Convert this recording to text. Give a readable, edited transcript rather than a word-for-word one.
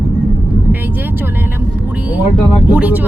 এই যে চলে এলাম পুরী। পুরী।